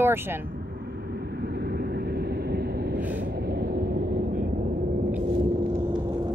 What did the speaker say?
Distortion.